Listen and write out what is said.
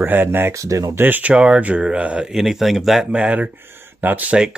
Had an accidental discharge or anything of that matter. Not to say it